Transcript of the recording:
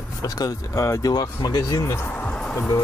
Рассказывать о делах магазинных, как.